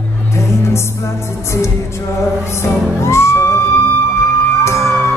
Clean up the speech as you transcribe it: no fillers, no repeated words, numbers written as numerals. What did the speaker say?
Paint splattered teardrops on my shirt.